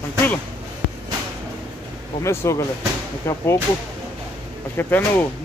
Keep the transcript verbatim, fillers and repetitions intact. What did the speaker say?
Tranquilo? Começou, galera. Daqui a pouco, aqui até no...